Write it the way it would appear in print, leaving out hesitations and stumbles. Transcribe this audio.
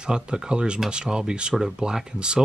Thought the colors must all be sort of black and silver.